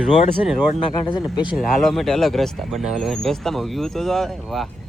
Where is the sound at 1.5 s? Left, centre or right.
Centre.